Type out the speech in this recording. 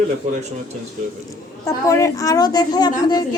পরে এক সময় চেঞ্জ করে ফেলি। তারপরে আরও দেখাই আপনাদেরকে।